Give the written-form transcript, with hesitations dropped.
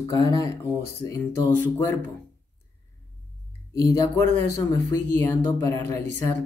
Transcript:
Cara o en todo su cuerpo. Y de acuerdo a eso me fui guiando para realizar.